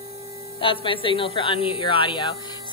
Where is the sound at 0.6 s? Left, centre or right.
Centre.